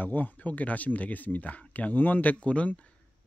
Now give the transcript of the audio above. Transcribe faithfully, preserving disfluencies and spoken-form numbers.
라고 표기를 하시면 되겠습니다. 그냥 응원 댓글은.